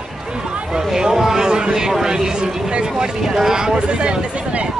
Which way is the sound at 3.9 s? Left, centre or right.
Right.